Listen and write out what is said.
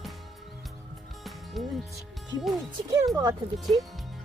이건 기분이 치키는 것 같은데, 치?